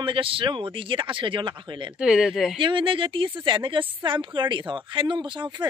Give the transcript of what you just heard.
那个10亩地一大车就拉回来了。对对对，因为那个地是在那个山坡里头，还弄不上粪。